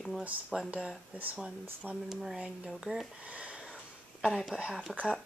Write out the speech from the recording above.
With Splenda. This one's lemon meringue yogurt. And I put half a cup.